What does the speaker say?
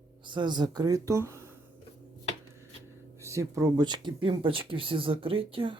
Все закрито. Всі пробочки, пімпочки, всі закриті.